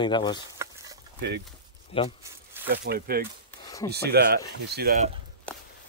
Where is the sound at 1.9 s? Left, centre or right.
Centre.